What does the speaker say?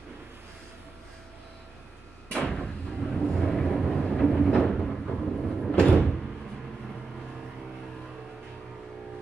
(no speech)